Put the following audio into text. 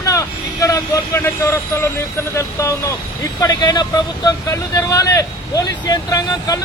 ఇక్కడ గోల్కొండ చౌరస్తాలో నిరసన తెలుపుతా ఉన్నాం. ఇప్పటికైనా ప్రభుత్వం కళ్ళు తెరవాలి, పోలీస్ యంత్రాంగం కళ్ళు.